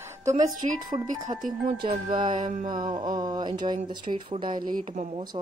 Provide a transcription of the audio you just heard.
तो मैं street food भी खाती हूँ। जब I am enjoying the street food, I eat momos.